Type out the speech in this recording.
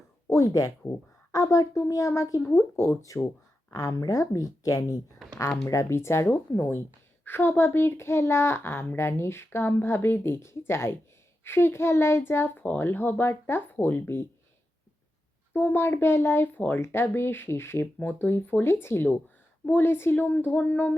ওই দেখো, আবার তুমি আমাকে ভুল করছো। আমরা বিজ্ঞানী, আমরা বিচারক নই। স্বভাবের খেলা আমরা নিষ্কামভাবে দেখে যাই। সে খেলায় যা ফল হবার তা ফলবে। তোমার বেলায় ফলটা বেশ হিসেব মতোই ফলেছিল। বলেছিলুম ধন্য।